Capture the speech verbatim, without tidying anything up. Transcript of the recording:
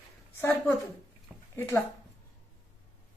సరిపోతుంది ఇట్లా.